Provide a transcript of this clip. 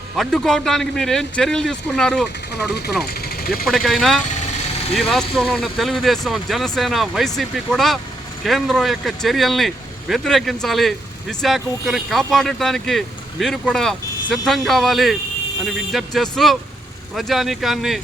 అడ్డుకోవటానికి మీరు ఏం చర్యలు తీసుకున్నారు అని అడుగుతున్నాం. ఇప్పటికైనా ఈ రాష్ట్రంలో ఉన్న తెలుగుదేశం, జనసేన, వైసీపీ కూడా కేంద్రం యొక్క చర్యల్ని వ్యతిరేకించాలి. విశాఖ ఉక్కుని కాపాడటానికి మీరు కూడా సిద్ధం కావాలి అని విజ్ఞప్తి చేస్తూ ప్రజానీకాన్ని.